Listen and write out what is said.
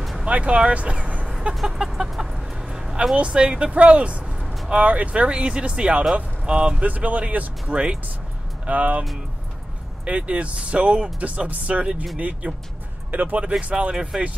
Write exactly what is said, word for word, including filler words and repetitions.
My cars. I will say the pros are it's very easy to see out of. Um, visibility is great. Um, it is so just absurd and unique. You, it'll put a big smile on your face.